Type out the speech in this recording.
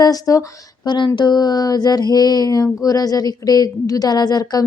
असतो. परंतु जर हे गुरं जर इकडे दुधाला जर कमी.